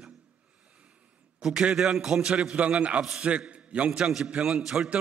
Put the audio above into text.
국회에 대한 검찰의 부당한 압수수색 영장 집행은 절대로.